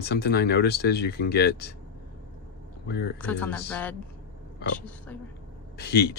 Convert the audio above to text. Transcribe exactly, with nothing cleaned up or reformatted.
Something I noticed is you can get, where Click on the red oh, cheese flavor. Peach.